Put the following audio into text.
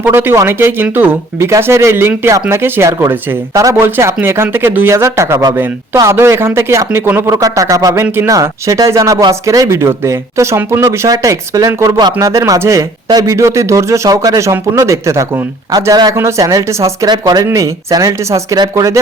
সম্প্রতি অনেকেই কিন্তু বিকাশের এই লিঙ্কটি আপনাকে শেয়ার করেছে। তারা বলছে আপনি এখান থেকে 2000 টাকা পাবেন। তো আদৌ এখান থেকে আপনি কোনো প্রকার টাকা পাবেন কিনা সেটাই জানাবো আজকের এই ভিডিওতে। তো সম্পূর্ণ বিষয়টা এক্সপ্লেন করব আপনাদের মাঝে, তাই ভিডিওটি ধৈর্য সহকারে সম্পূর্ণ দেখতে থাকুন। আর যারা এখনো চ্যানেলটি সাবস্ক্রাইব করেননি, চ্যানেলটি সাবস্ক্রাইব করে দিয়ে